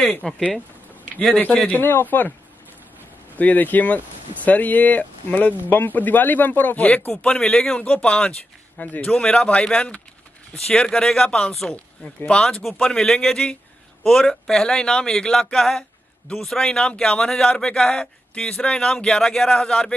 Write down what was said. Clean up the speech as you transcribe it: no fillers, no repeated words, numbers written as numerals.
Okay, ये देखिए जी इतने ऑफर। तो ये देखिए सर, ये मतलब दिवाली बम्पर ऑफर। ये कूपन मिलेंगे उनको 5। हाँ जी। जो मेरा भाई बहन शेयर करेगा 500, 5 कूपन मिलेंगे जी। और पहला इनाम 1 लाख का है, दूसरा इनाम 51,000 रुपए का है, तीसरा इनाम 11-11 हजार रुपए।